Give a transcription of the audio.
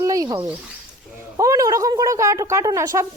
করলেই হবে। ও মানে ওরকম করে কাটো কাটো না সব।